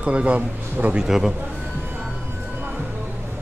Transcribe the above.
Kolega robi to chyba.